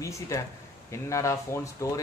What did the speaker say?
வீசிட்டேன். என்னடா phone storage.